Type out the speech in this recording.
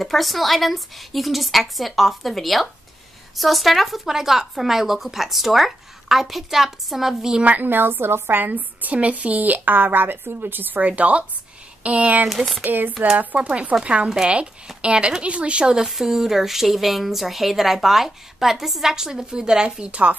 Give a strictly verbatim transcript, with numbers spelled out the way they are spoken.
The personal items, you can just exit off the video. So I'll start off with what I got from my local pet store. I picked up some of the Martin Mills Little Friends Timothy uh, rabbit food, which is for adults. And this is the four point four pound bag. And I don't usually show the food or shavings or hay that I buy, but this is actually the food that I feed Toffee.